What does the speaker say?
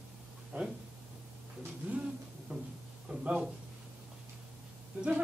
Right? It can melt. The difference.